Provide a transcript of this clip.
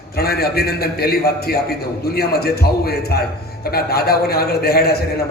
ત્રણેયને અભિનંદન પહેલી વાતથી આપી દઉં. દુનિયામાં જે થવું હોય એ થાય. તમે આ દાદાઓને આગળ બેહાડ્યા છે ને એના.